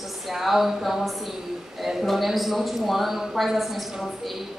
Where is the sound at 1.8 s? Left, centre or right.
Centre.